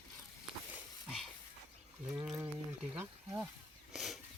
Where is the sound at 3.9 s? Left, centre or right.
Centre.